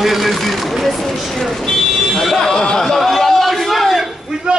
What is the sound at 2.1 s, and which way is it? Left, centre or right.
Speech, centre.